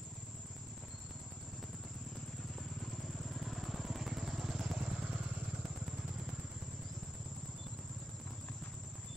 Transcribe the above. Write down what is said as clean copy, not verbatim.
(no speech)